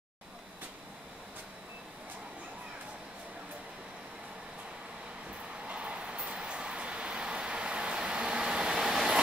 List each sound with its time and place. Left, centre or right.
5.7 s train: right